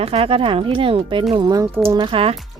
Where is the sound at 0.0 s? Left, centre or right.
Centre.